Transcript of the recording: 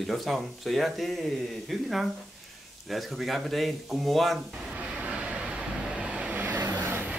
I lufthavnen. Så ja, det er hyggeligt nok. Lad os komme i gang med dagen. Godmorgen.